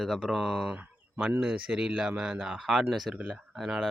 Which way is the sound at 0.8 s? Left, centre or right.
Centre.